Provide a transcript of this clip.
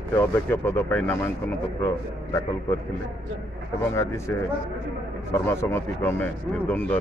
ସେ ଅଧ୍ୟକ୍ଷ ପଦ ପାଇଁ ନାମାଙ୍କନ ପତ୍ର ଦାଖଲ କରିଥିଲେ ଏବଂ ଆଜି ସେ ସର୍ବସମ୍ମତି କ୍ରମେ ନିର୍ଦ୍ୱନ୍ଦ୍ୱରେ।